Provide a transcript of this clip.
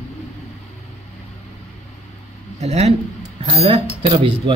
الآن هذا trapezoid.